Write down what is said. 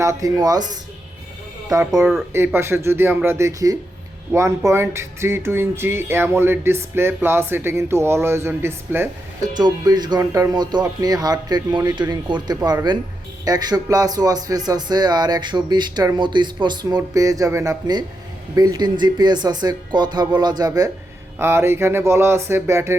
Nothing watch. তারপর এই পাশে যদি আমরা দেখি, 1.32 ইঞ্চি AMOLED display, plus এটা কিন্তু always on display. 24 ঘন্টার মতো আপনি heart rate monitoring করতে পারবেন। 100 plus watch face আছে আর 120টার মতো স্পোর্টস মোড পেয়ে যাবেন আপনি। Built in GPS আছে, কথা বলা যাবে। আর এখানে বলা আছে ব্যাটারি।